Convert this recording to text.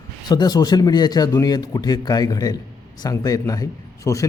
सध्या सोशल मीडियाच्या दुनियेत कुठे काय घडेल सांगता येत नाही. सोशल.